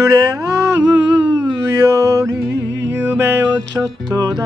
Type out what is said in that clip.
れ合うように夢をちょっとだ。